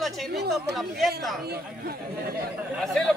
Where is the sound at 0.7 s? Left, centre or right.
Centre.